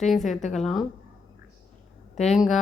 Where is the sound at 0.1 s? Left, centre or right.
Centre.